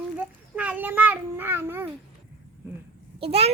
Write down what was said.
ഇത് നല്ല മരുന്നാണ്. ഇതാണ്.